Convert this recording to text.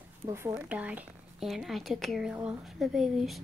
before it died, and I took care of all of the babies.